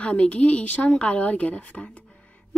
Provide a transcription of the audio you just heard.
همگی ایشان قرار گرفتند.